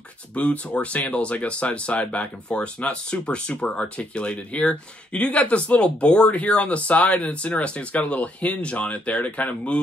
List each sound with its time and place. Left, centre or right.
0.3 s speech: left